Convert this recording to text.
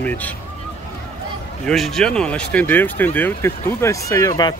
E hoje em dia não, ela estendeu, estendeu e tem tudo isso aí.